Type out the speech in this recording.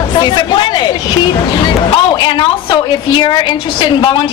Sí se puede. Oh, and also, if you're interested in volunteering,